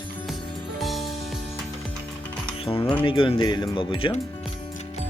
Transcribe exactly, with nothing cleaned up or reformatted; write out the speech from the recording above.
Sonra ne gönderelim babacığım?